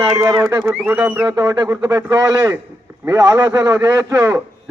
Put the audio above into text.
నాయుడు గారు ఒకటే గుర్తు, కూటమి ప్రభుత్వం ఒకటే గుర్తు పెట్టుకోవాలి. మీ ఆలోచన చేయొచ్చు.